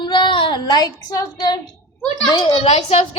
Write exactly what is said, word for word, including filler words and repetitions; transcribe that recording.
তোমরা like subscribe like subscribe.